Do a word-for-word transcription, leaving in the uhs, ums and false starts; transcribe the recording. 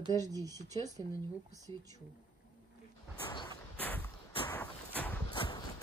Подожди, сейчас я на него посвечу.